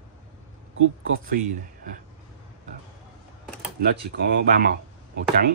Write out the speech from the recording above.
Cup Coffee này ha. Nó chỉ có ba màu, màu trắng.